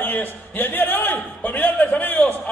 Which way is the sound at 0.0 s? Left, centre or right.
Left.